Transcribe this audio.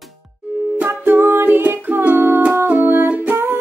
Platônico até.